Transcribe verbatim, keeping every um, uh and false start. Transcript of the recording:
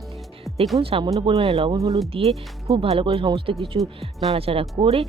দেখুন, সামান্য পরিমাণে লবণ হলুদ দিয়ে খুব ভালো করে সমস্ত কিছু নাড়াচাড়া করে।